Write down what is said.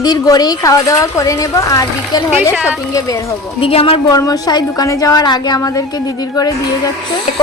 দিদির গড়েই খাওয়া দাওয়া করে নেব, আর বিকেল হলে শপিং এ বের হবো। এদিকে আমার বরমশাই দোকানে যাওয়ার আগে আমাদেরকে দিদির ঘরে দিয়ে যাচ্ছে।